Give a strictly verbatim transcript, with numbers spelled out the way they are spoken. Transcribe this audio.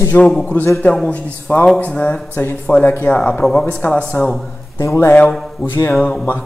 Jogo, o Cruzeiro tem alguns desfalques, né? Se a gente for olhar aqui a, a provável escalação, tem o Léo, o Jean, o Marco.